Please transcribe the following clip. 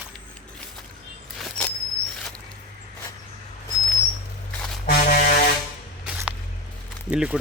ಇಲ್ಲಿ ಕೂಡ.